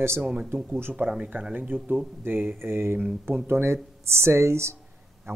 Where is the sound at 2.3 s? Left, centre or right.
Right.